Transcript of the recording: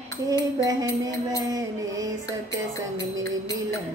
हे बहने बहने सत्संग में मिलन।